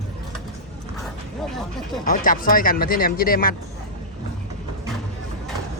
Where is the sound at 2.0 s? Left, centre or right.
Left.